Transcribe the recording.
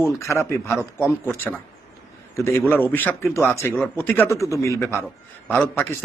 খারাপই ভারত কম করছে না, কিন্তু এগুলোর অভিশাপ কিন্তু আছে, এগুলোর প্রতিঘাতও কিন্তু মিলবে ভারত পাকিস্তান।